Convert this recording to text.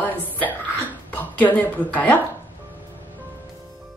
싹 벗겨내 볼까요?